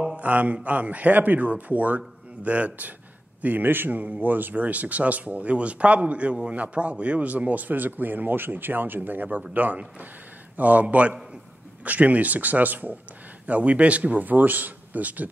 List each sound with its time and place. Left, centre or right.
0.2 s speech: right
3.4 s speech: right